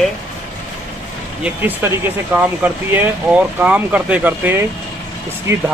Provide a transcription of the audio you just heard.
ये किस तरीके से काम करती है और काम करते करते इसकी।